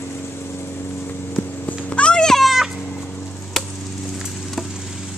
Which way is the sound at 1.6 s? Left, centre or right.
Left.